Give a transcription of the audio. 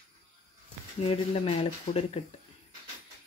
നീഡിലിന്റെ മേലെ കൂടെ ഒരു കെട്ട്.